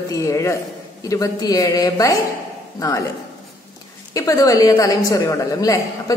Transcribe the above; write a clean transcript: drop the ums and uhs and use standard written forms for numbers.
27, 27/4. ഇപ്പൊ ഇത് വലിയ തലയും ചെറിയ ഉടലും അല്ലേ? അപ്പൊ